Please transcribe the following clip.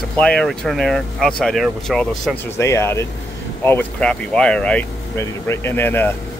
Supply air, return air, outside air, which are all those sensors they added, all with crappy wire, right? Ready to break. And then